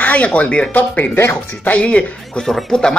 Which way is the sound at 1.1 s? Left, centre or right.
Left.